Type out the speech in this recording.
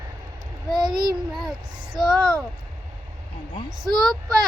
Very much so. എന്താ? Super.